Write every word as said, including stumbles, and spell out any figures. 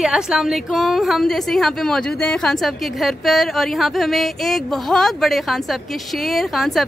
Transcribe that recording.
अस्सलाम वालेकुम। हम जैसे यहाँ पे मौजूद हैं खान साहब के घर पर और यहाँ पे हमें एक बहुत बड़े खान साहब के शेर, खान साहब।